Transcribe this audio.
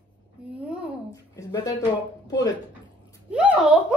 No. It's better to pull it. No.